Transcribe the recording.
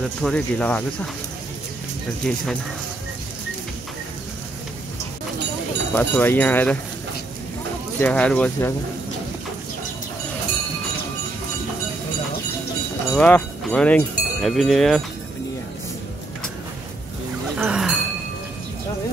थोरै ढिलो भएको छ तर केही छैन। बासु भाइ यहाँ आएर चिया खाएर बसिरहेको छ। वाह, morning, happy new year.